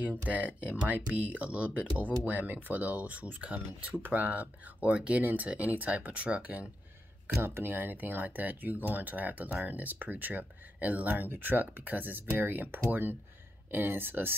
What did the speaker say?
That it might be a little bit overwhelming for those who's coming to Prime or get into any type of trucking company or anything like that. You're going to have to learn this Pretrip and learn your truck because it's very important and it's a